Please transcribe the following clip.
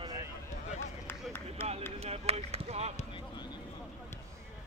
Battling in there, boys. Got up.